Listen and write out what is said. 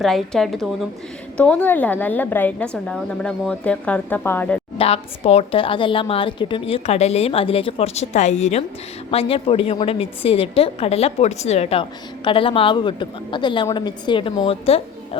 ബ്രൈറ്റായിട്ട് തോന്നുന്നതല്ല, നല്ല ബ്രൈറ്റ്നസ് ഉണ്ടാകും. നമ്മുടെ മുഖത്തെ കറുത്ത പാട്, ഡാർക്ക് സ്പോട്ട് അതെല്ലാം മാറിക്കിട്ടും. ഈ കടലയും അതിലേക്ക് കുറച്ച് തൈരും മഞ്ഞൾപ്പൊടിയും കൂടെ മിക്സ് ചെയ്തിട്ട്, കടല പൊടിച്ചത് കേട്ടോ, കടല മാവ് കിട്ടും, അതെല്ലാം കൂടെ മിക്സ് ചെയ്തിട്ട് മുഖത്ത്.